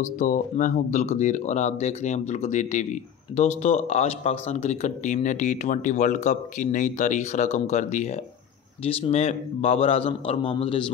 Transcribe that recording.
दोस्तों, मैं हूं अब्दुल कदीर और आप देख रहे हैं अब्दुल कदीर टीवी। दोस्तों, आज पाकिस्तान क्रिकेट टीम ने T20 world cup की नई तारीख रकम कर दी है, जिसमें बाबर आजम और मोहम्मद रिजवान।